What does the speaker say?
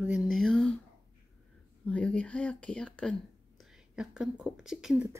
모르겠네요. 여기 하얗게 약간 콕 찍힌 듯.